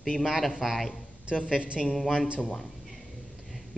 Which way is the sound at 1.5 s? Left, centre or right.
Right.